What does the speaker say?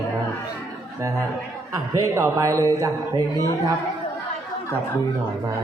มาก นะฮะอ่ะเพลงต่อไปเลยจ้ะเพลงนี้ครับ จับมือหน่อยมา